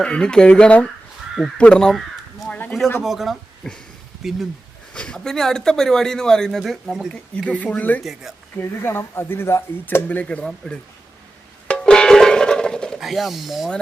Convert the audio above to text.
ഇനി കഴുകണം, ഉപ്പിടണം, കുരുവൊക്കെ പോക്കണം, തിന്നുന്നു. അപ്പൊ ഇനി അടുത്ത പരിപാടി എന്ന് പറയുന്നത് നമുക്ക് ഇത് ഫുള്ള് കഴുകണം. അതിനിതാ ഈ ചെമ്പിലേക്ക് ഇടണം. ഇട്. യാ മോനെ.